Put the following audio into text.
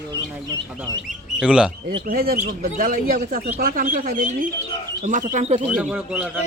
একদম সাদা হয়। এগুলা। এই যে জ্বালা ইয়া গেছে, আছে কলা টান করে খাই দেখবি, মাথা টান করে খাই।